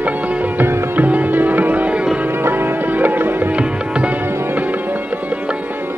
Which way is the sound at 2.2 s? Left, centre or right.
Right.